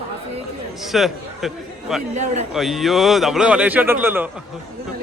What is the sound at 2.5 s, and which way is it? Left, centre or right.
A man's voice, centre.